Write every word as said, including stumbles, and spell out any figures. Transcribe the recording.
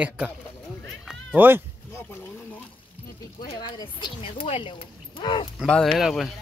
Pesca. ¿Hoy? No, por lo menos no. Me picó ese bagre, sí, me duele, vos. Va de veras, pues.